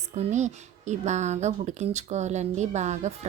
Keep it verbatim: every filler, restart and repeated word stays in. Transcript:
వేసుకొని ఇవి బాగా ఉడికించుకోవాలండి. బాగా ఫ్రై.